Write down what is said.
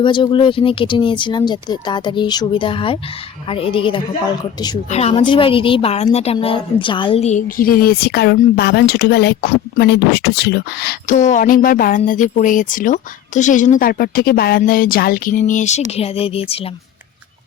ভাজাগুলো এখানে কেটে নিয়েছিলাম যাতে তাড়াতাড়ি সুবিধা হয়। আর এদিকে দেখো কল করতে শুরু। আর আমাদের বাড়ির এই বারান্দাটা আমরা জাল দিয়ে ঘিরে দিয়েছি, কারণ বাবান ছোটোবেলায় খুব মানে দুষ্টু ছিল, তো অনেকবার বারান্দা দিয়ে পড়ে গেছিলো। তো সেই জন্য তারপর থেকে বারান্দায় জাল কিনে নিয়ে এসে ঘেরা দিয়ে দিয়েছিলাম।